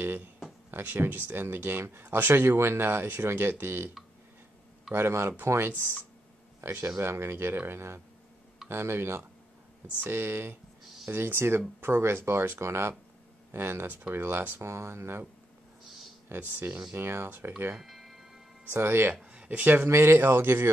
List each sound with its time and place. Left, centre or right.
0.7 s speech: right
4.9 s speech: right
7.0 s speech: right
9.9 s speech: right
16.3 s speech: right
16.9 s speech: right
17.7 s music: centre
18.7 s speech: right
19.3 s a sound: right
19.6 s speech: right
19.9 s speech: right